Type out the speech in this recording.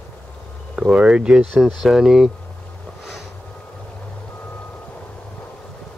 Gorgeous and sunny.